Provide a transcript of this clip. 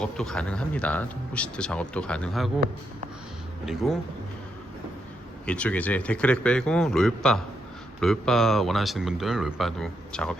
작업도 가능합니다. 통보 시트 작업도 가능하고, 그리고 이쪽에 이제 deck rack 빼고 roll bar 원하시는 분들 roll bar도 작업.